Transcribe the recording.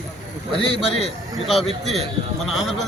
మరీ మరీ ఇట్లా వ్యక్తి మన ఆంధ్రప్రదేశ్.